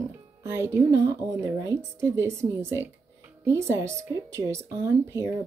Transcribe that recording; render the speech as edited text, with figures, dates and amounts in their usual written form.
I do not own the rights to this music. These are scriptures on parables.